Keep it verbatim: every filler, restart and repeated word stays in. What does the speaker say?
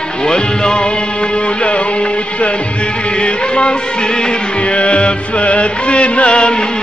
والعمر لو تدري قصير يا فاتنا.